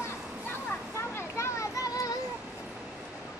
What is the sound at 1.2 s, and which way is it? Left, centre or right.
Children playing, left.